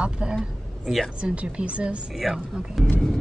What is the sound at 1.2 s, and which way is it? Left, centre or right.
Speech, right.